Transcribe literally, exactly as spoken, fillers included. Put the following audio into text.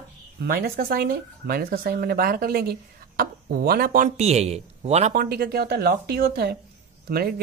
Minus का sign है, minus का साइन मैंने बाहर कर लेंगे। अब one upon T है, ये one upon T का क्या होता है, लॉग टी होता है। तो मैंने।